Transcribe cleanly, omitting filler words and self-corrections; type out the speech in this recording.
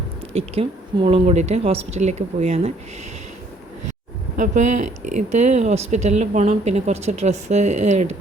ഇക്കും മോളും കൂടിയിട്ട് ഹോസ്പിറ്റലിലേക്ക് പോയാണ്. അപ്പോൾ ഇത് ഹോസ്പിറ്റലിൽ പോകണം, പിന്നെ കുറച്ച് ഡ്രസ്സ്.